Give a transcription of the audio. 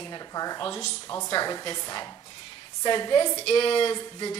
Taking it apart. I'll start with this side. So this is the